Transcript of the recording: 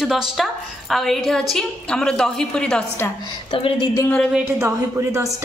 10ଟା, ଆଉ ଏଇଠି ଅଛି ଆମର ଦହି ପୁରୀ 10ଟା। ତାପରେ ଦିଦିଙ୍କର ବି ଏଇଠି ଦହି ପୁରୀ 10ଟା।